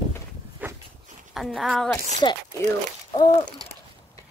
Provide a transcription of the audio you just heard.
And now let's set you up.